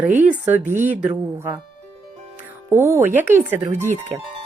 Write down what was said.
Собі друга. О, який це друг, дітки?